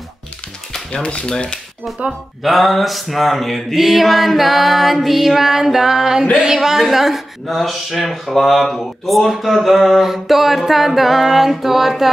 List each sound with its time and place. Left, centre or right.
1.0 s speech: centre
2.4 s speech: centre